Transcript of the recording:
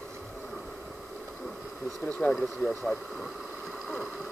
Can you spin us around and get us to the other side?